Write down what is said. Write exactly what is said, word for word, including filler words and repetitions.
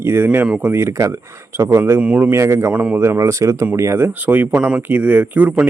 இது எதுவுமே நமக்கு வந்து இருக்காது. ஸோ அப்போ வந்து முழுமையாக கவனம் வந்து நம்மளால் செலுத்த முடியாது. ஸோ இப்போ நமக்கு இது க்யூர் பண்ணி.